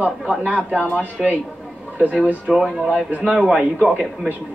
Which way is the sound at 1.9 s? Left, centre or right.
Right.